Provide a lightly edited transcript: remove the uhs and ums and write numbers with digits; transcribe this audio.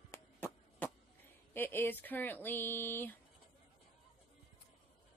It is currently